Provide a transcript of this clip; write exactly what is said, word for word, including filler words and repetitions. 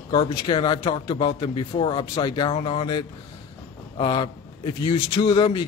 Garbage can, I've talked about them before, upside down on it. Uh, if you use two of them, you